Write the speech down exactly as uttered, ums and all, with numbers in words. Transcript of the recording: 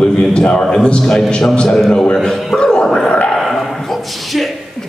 Oblivion Tower, and this guy jumps out of nowhere. And I'm like, oh shit!